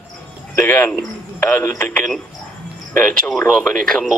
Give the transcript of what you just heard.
Degaan aada u degan, jawi roobani ka.